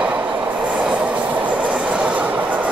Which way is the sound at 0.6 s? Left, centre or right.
Centre.